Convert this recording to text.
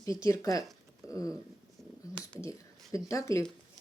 П'ятірка, господі, пентаклів.